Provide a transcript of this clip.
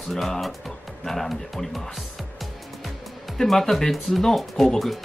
ずらーっと並んでおります。で、また別の広告。